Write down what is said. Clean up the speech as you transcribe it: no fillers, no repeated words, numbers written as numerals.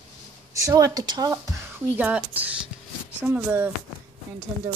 So at the top, we got some of the Nintendo.